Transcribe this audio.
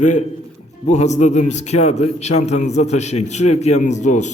Ve bu hazırladığımız kağıdı çantanızda taşıyın. Sürekli yanınızda olsun.